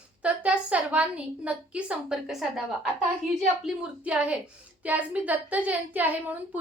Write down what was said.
तर त्या सर्वांनी नक्की संपर्क साधावा. आता ही जी आपली मूर्ती आहे ती आज मी दत्त जयंती आहे म्हणून.